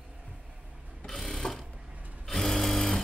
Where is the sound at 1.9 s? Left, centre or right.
Right.